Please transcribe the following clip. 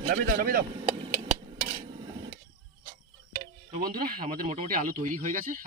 নামিয়ে দাও, নামিয়ে দাও। তো বন্ধুরা আমাদের মোটামুটি আলু তৈরি হয়ে গেছে।